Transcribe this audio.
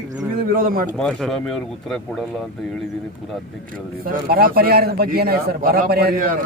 ವಿರೋಧ ಮಾಡ್ತಾರೆ. ಕುಮಾರಸ್ವಾಮಿ ಅವ್ರಿಗೆ ಉತ್ತರ ಕೊಡಲ್ಲ ಅಂತ ಹೇಳಿದೀನಿ, ಪುನಃ ಅದನ್ನೇ ಕೇಳಿದ್ರೆ. ಸರ್, ಬರ ಪರಿಹಾರದ ಬಗ್ಗೆ ಏನಾಯ್ತು ಸರ್? ಬರ ಪರಿಹಾರ.